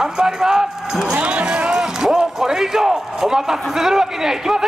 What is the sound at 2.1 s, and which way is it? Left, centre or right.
A man's voice, centre.